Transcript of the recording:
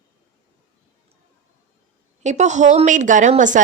இப்போ ஹோம்மேட் கரம் மசாலா.